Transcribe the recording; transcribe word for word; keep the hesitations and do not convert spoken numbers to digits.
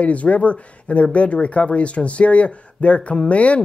River in their bid to recover eastern Syria. Their commander